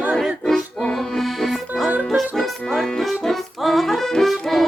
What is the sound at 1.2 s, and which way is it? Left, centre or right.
Accordion, centre.